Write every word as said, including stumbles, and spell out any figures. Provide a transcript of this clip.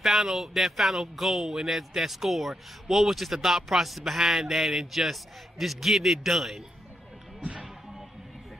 Final that final goal and that, that score, what was just the thought process behind that and just just getting it done?